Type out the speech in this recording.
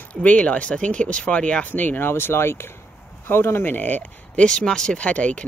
Realised, I think it was Friday afternoon, and I was like, hold on a minute, this massive headache.